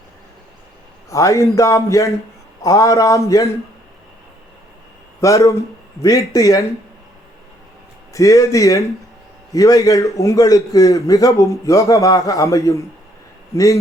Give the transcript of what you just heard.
5ஆம் எண், 6ஆம் எண் வரும் வீட்டு எண், தேதி எண் இவைகள் உங்களுக்கு மிகவும் யோகமாக அமையும்.